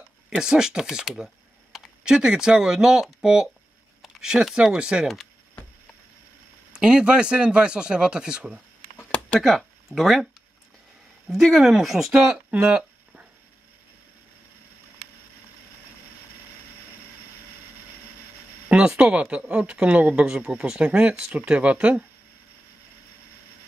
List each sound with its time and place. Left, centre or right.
0.4 s speech: centre
5.0 s speech: centre
6.7 s speech: centre
8.9 s a sound: centre
9.4 s speech: centre
11.2 s speech: centre
12.5 s a sound: centre
18.7 s speech: centre